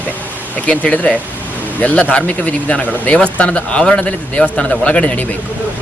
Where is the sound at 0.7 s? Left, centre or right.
Left.